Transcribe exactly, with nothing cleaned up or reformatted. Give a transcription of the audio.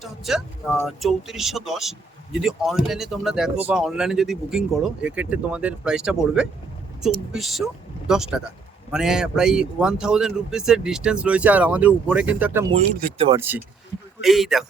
হচ্ছে চৌত্রিশশো দশ। যদি অনলাইনে তোমরা দেখো বা অনলাইনে যদি বুকিং করো, এক্ষেত্রে তোমাদের প্রাইসটা পড়বে চব্বিশশো দশ টাকা, মানে প্রায় ওয়ান থাউজেন্ড রুপিসের ডিস্টেন্স রয়েছে। আর আমাদের উপরে কিন্তু একটা ময়ূর দেখতে পাচ্ছি, এই দেখো।